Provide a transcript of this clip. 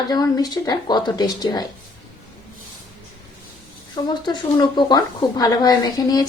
যেমন মিষ্টিটা কত টেস্টি হয়। সমস্ত শুকনো উপকরণ খুব ভালোভাবে মেখে নিয়েছি।